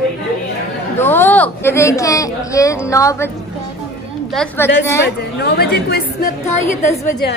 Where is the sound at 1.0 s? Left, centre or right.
Centre.